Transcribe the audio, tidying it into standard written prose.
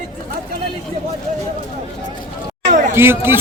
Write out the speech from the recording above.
কি কি?